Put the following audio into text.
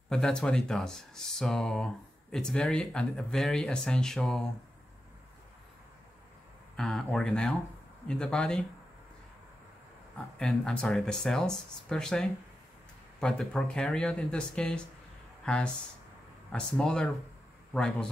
But that's what it does. So it's a very essential organelle in the body. And I'm sorry, the cells per se, but the prokaryote in this case has a smaller ribosome.